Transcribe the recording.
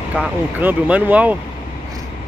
Um câmbio manual.